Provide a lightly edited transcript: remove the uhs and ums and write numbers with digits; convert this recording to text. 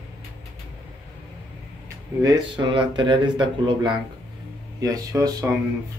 Ves, són laterales de color blanc i això són.